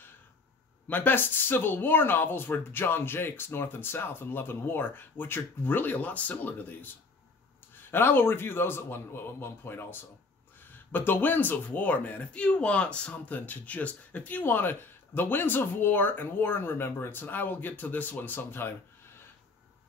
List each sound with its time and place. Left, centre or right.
0.8 s a man's voice: left